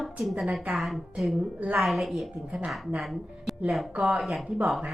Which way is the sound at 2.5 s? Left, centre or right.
Centre.